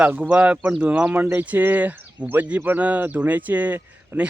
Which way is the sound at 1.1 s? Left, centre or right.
Right.